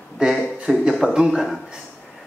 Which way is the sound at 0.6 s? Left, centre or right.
Centre.